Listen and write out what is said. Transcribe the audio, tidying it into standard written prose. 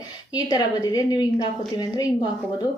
ಈ ಥರ ಬಂದಿದೆ. ನೀವು ಹಿಂಗೆ ಹಾಕೋತೀವಿ ಅಂದರೆ ಹಿಂಗೆ ಹಾಕೋಬೋದು.